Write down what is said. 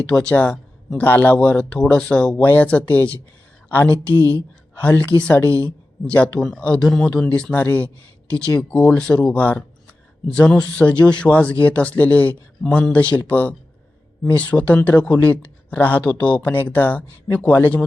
त्वचा, गालावर थोडंसं वयाचं तेज आणि ती हलकी साडी ज्यातून अधूनमधून दिसणारे तिचे गोलसर उभार, जणू सजीव श्वास घेत असलेले मंद शिल्प. मी स्वतंत्र खोलीत राहत होतो, पण एकदा मी कॉलेजमधून.